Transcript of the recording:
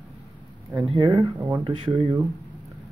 And here I want to show you.